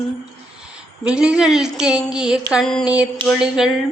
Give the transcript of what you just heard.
விழிகள் தேங்கிய கண்ணீர் துளிகள்.